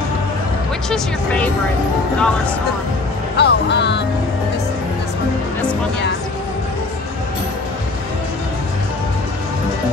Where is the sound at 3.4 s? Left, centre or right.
Left.